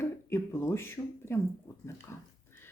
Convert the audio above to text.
І площу прямокутника.